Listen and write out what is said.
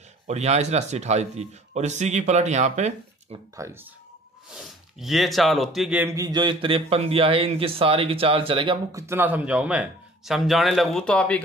और यहाँ इसने 80 उठा दी थी और इसी की पलट यहाँ पे 28। ये चाल होती है गेम की, जो ये 53 दिया है इनकी सारी की चाल चलेगी। आपको कितना समझाऊं मैं, समझाने लगूँ तो आप एक।